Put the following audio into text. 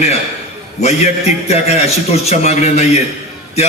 वैयक्तिक त्या काय आशुतोषच्या मागण्या नाहीयेत त्या.